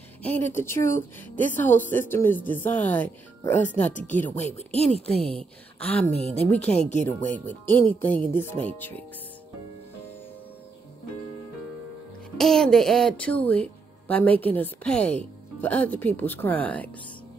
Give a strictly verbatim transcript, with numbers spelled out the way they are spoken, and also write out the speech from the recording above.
Ain't it the truth? This whole system is designed for us not to get away with anything. I mean, we can't get away with anything in this matrix. And they add to it by making us pay for other people's crimes.